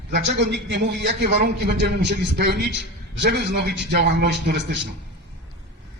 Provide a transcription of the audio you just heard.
Dlaczego nikt nie mówi, jakie warunki będziemy musieli spełnić, żeby wznowić działalność turystyczną?